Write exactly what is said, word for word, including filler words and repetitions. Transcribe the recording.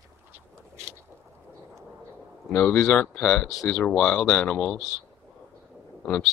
No, these aren't pets. These are wild animals. And I'm